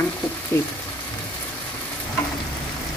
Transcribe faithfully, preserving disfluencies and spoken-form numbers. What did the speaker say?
ำขลุกขลิก